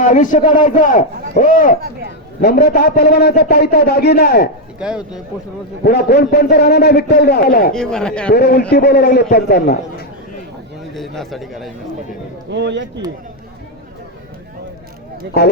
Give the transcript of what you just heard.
आयुष्य काढायचं हो. नम्रता हा पलवानाचा ताईता दागिना आहे. काय होतंय पोस्टरवर? पुन्हा कोण पंच राहणार नाही. विठ्ठल गावाला पोरं उलटी बोलायला लागले पंचांना. म्हणून त्याची नासाडी करायची नसते. हो, या की.